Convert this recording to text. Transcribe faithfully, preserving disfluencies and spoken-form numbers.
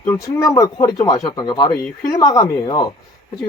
좀 측면부의 퀄이 좀 아쉬웠던 게 바로 이 휠 마감이에요. 솔직히.